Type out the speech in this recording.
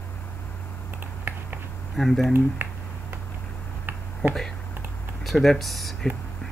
And then okay, so that's it.